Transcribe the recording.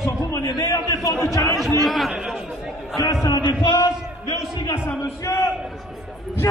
On est meilleur défense du Challenge League. Grâce à la défense, mais aussi grâce à monsieur.